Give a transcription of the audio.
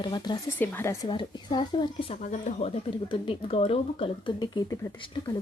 తర్వాత రాశి సింహరాశి వారు. ఈ రాశి వారికి సమాజంలో హోదా పెరుగుతుంది, గౌరవము కలుగుతుంది, కీర్తి ప్రతిష్టలు కలుగుతుంది.